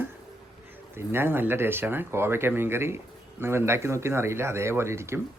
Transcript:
തിന്നാൻ നല്ല ടേസ്റ്റാണ്. കോവയ്ക്ക മീൻകറി നിങ്ങൾ ഉണ്ടാക്കി നോക്കിയെന്ന് അറിയില്ല, അതേപോലെ ഇരിക്കും.